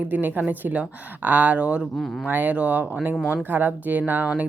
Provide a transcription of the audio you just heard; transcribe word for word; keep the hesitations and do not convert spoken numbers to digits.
দিন এখানে ছিল। আর ওর মায়েরও অনেক মন খারাপ যে না অনেক।